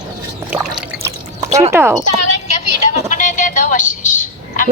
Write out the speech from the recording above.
ছুটাও।